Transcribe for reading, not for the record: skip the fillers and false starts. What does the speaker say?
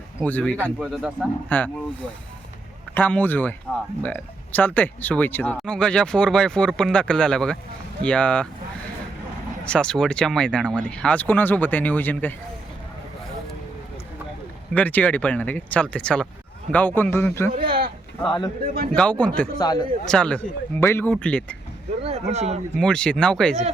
उजवी खांदी. पळतो तसा. हा. मूळ उजवा आहे. ठाम उजव आहे. हा. बरं, चालतंय, शुभेच्छा तुला. गजा 4x4 पण दाखल झाला बघा या सासवडच्या मैदानामध्ये. आज कोणासोबत आहे नियोजन काय? घरची गाडी पळणार आहे का? चालतंय, चला. गाव कोणतं तुमचं? गाव कोणतं? चाल. चाल. बैल कुठलेत? मुळशीत. नाव काय?